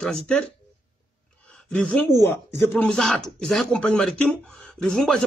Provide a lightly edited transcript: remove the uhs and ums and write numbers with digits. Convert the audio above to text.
Transitaire, rivumbua ze problème zahatru, zahe compagnie maritime, rivumbua ze